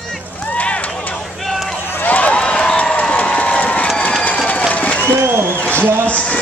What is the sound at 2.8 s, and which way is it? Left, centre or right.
Crowd, left.